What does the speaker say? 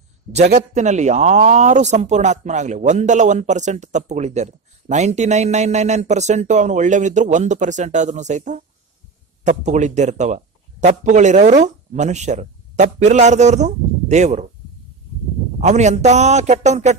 ಜಗತ್ತಿನಲ್ಲಿ ಯಾರು ಸಂಪೂರ್ಣಾತ್ಮನಾಗಲಿ, ಒಂದಲ್ಲ 1% ತಪ್ಪುಗಳಿದ್ದೇ ಇರ್ತವೆ. 99.999% ಅವನು ಒಳ್ಳೆಯವನಿದ್ರು 1% ಆದ್ರೂ ಸಹಿತ ತಪ್ಪುಗಳಿದ್ದೇ ಇರ್ತವ. ತಪ್ಪುಗಳಿರೋರು ಮನುಷ್ಯರು, ತಪ್ಪಿರ್ಲಾರ್ದವ್ರದ್ದು ದೇವರು. ಅವನು ಎಂಥ ಕೆಟ್ಟವನ್ ಕೆಟ್ಟ.